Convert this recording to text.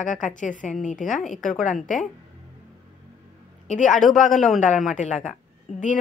బాగా కట్ చేసేయండి నీట్గా. ఇక్కడ కూడా అంతే, ఇది అడుగు భాగంలో ఉండాలన్నమాట ఇలాగా. దీని.